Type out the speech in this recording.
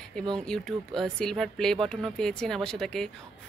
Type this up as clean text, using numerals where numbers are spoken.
এবং YouTube silver play বাটনও পেয়েছেন, আবার সেটাকে